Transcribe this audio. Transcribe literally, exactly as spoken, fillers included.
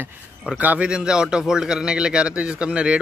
और काफ़ी दिन से ऑटो फोल्ड करने के लिए कह रहे थे, जिसका हमने रेट।